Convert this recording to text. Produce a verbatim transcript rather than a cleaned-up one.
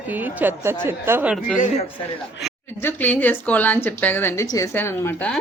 చెత్త చెత్త పడుతుంది. ఫ్రిడ్జ్ క్లీన్ చేసుకోవాలా అని చెప్పా కదండి, చేశాను అనమాట.